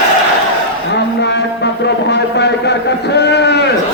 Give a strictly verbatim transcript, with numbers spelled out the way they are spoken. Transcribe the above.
আমরা একমাত্র ভয় পাই কার কাছে?